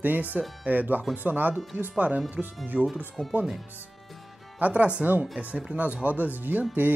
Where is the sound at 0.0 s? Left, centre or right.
Right.